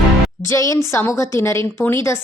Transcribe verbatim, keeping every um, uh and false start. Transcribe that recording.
ஜெயின் சமூகத்தினரின் புனித.